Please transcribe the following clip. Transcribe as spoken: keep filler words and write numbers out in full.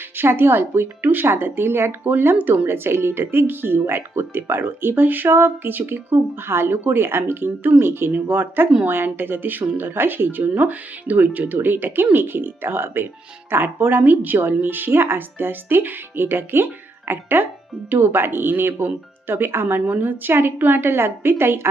সাথে অল্প একটু সাদা তেল অ্যাড করলাম, তোমরা চাইলে এটাতে ঘিও অ্যাড করতে পারো। এবার সব কিছুকে খুব ভালো করে আমি কিন্তু মেখে নেবো, অর্থাৎ ময়ানটা যাতে সুন্দর হয় সেই জন্য ধৈর্য ধরে এটাকে মেখে নিতে হবে। তারপর আমি জল মিশিয়ে আস্তে আস্তে এটাকে একটা ডো বানিয়ে নেব। তবে আমার মনে হচ্ছে আর একটু আটা লাগবে, তাই।